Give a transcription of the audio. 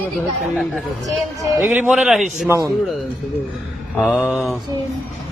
এগুলি মনে রাখিস মামুন। ও।